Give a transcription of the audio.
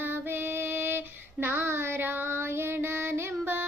ನಾರಾಯಣನೆಂಬ.